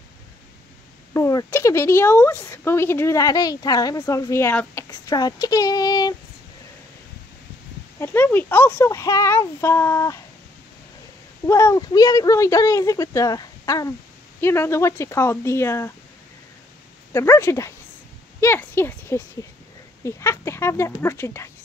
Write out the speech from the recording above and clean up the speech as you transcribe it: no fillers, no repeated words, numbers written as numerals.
More chicken videos, but we can do that anytime as long as we have extra chickens. And then we also have, well, we haven't really done anything with the, you know, the, what's it called? The merchandise. Yes, yes, yes, yes. We have to have that merchandise.